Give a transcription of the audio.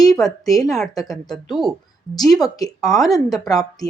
ಜೀವ ತೇಲಾಡ್ತಕ್ಕಂಥದ್ದು, ಜೀವಕ್ಕೆ ಆನಂದ ಪ್ರಾಪ್ತಿ.